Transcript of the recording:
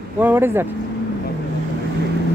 What is that?